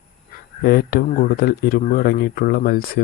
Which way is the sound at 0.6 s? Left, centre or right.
Left.